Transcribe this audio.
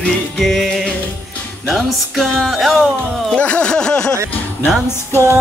Re·gen nangska, yo. Nangska.